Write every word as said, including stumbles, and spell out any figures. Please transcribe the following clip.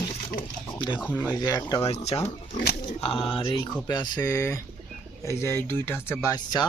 দেখুন, এই যে একটা বাচ্চা, আর এই খোপে আছে এই যে এই দুইটা হচ্ছে বাচ্চা।